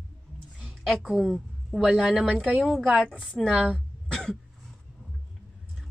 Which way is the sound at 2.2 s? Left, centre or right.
Centre.